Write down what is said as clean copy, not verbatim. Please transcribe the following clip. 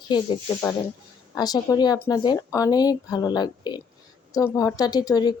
খেয়ে দেখতে পারেন। আশা করি আপনাদের অনেক ভালো লাগবে। তো ভর্তাটি তৈরি।